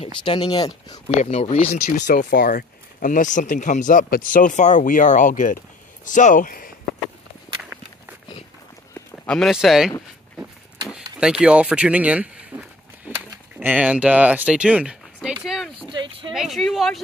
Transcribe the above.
Extending it. We have no reason to so far, unless something comes up, but so far we are all good. So, I'm going to say thank you all for tuning in, and stay tuned. Stay tuned. Stay tuned. Make sure you watch.